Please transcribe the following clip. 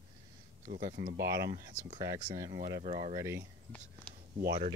It looked like from the bottom, had some cracks in it and whatever already. Water.